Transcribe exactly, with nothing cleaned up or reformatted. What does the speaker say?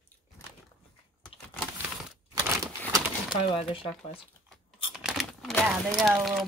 That's probably why they're stuck was. Yeah, they got a little.